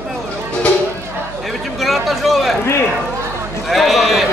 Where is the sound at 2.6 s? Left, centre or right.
Left.